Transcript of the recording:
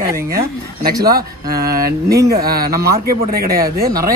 ஆக்சுவலாக நீங்கள் நம்ம மார்க்கே போடுறதே கிடையாது. நிறைய.